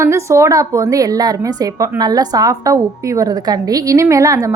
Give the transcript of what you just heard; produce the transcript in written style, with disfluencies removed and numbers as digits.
வந்து சோடாப்பு வந்து எல்லாருமே சேர்ப்போம், நல்லா சாஃப்டாக உப்பி வர்றதுக்காண்டி. இனிமேல் அந்த